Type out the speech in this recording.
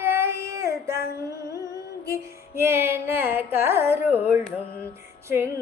தங்கி என கருளும்.